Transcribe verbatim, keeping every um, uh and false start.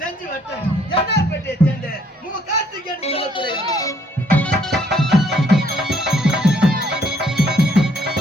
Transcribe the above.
செஞ்சி வட்டம் எண்ணார்பேட்டையைச் சேர்ந்த மு கார்த்திக் என்று சொல்லக்கூடிய.